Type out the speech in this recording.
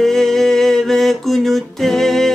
Lèv in kou nout tèt.